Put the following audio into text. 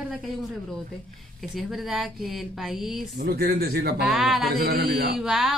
Verdad que hay un rebrote, que sí es verdad que el país No lo quieren decir la palabra, va a la deriva.